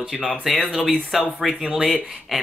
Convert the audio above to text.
You know what I'm saying? It's gonna be so freaking lit. And